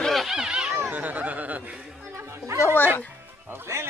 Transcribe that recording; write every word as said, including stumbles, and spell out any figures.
Come on.